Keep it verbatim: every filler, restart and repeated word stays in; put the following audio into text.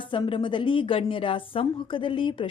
ಸಂಭ್ರಮದಲ್ಲಿ ಗಣ್ಯರ ಸಮ್ಮುಖದಲ್ಲಿ.